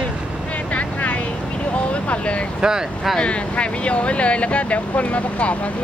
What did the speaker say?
ให้อาจารย์ถ่ายวิดีโอไว้ก่อนเลย ใช่ ถ่ายวิดีโอไว้เลย แล้วก็เดี๋ยวคนมาประกอบเอาที่